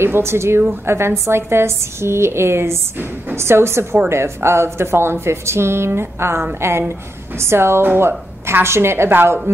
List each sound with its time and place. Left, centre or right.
0.0 s a woman's voice: right